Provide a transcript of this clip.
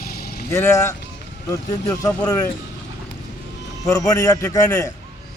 गेल्या 2-3 दिवसापूर्वी परभणी या ठिकाणी.